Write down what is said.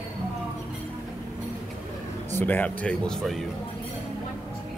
So they have tables for you.